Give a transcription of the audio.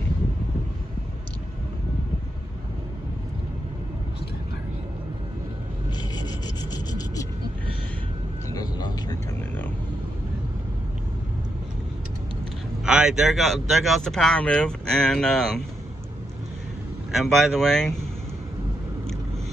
There's an officer coming though. All right, there goes the power move, and by the way,